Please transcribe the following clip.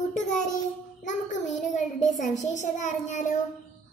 കൂട്ടുകാരെ, നമുക്ക് മീനുകളുടെ സവിശേഷത അറിഞ്ഞാലോ?